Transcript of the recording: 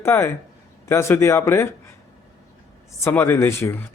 થાય ત્યાં સુધી આપણે સમારી લઈશું.